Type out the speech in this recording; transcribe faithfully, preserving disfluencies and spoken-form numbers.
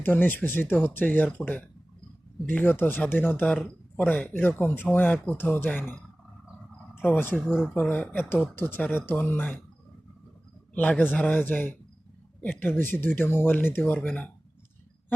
নিষ্পেষিত হচ্ছে এয়ারপোর্টে। বিগত স্বাধীনতার পরে এরকম সময় আর কোথাও যায়নি। প্রবাসীদের উপরে এত অত্যাচার, এত অন্যায়। লাগেজ হারায় যায়, একটার বেশি দুইটা মোবাইল নিতে পারবে না।